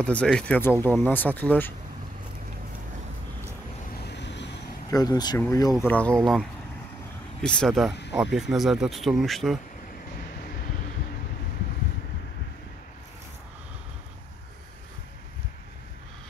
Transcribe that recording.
Sadəcə ehtiyac olduğundan satılır. Gördüyünüz kimi bu yol qırağı olan hissədə obyekt nəzərdə tutulmuşdu.